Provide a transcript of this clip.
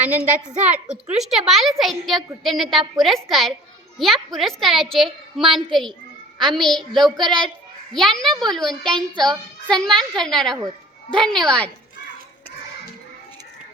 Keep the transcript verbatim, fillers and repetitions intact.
आनंदाचं झाड उत्कृष्ट बालसाहित्य कृतज्ञता पुरस्कार या पुरस्काराचे मानकरी. आम्ही लवकरच यांना बोलवून त्यांचं सन्मान करणार आहोत. धन्यवाद.